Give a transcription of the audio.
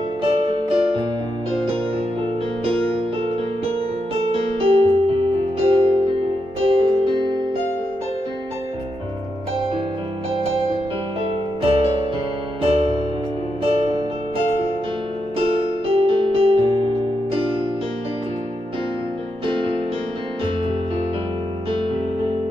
(no speech)